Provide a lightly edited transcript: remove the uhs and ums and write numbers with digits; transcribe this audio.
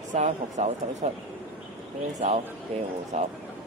三伏手推出，圈手、庇護手。